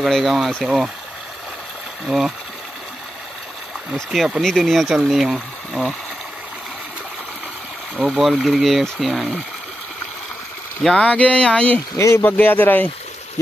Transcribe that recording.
पकड़ेगा वहाँ से। ओ ओ उसकी अपनी दुनिया चल रही हो। ओ वो बॉल गिर गई उसकी। यहाँ यहाँ आ गया, यहाँ ये बग गया तेरा ये।